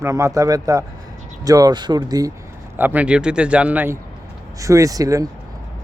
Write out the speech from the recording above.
আপনার মাথা ব্যথা, জ্বর, সর্দি, আপনি ডিউটিতে যান নাই, শুয়েছিলেন।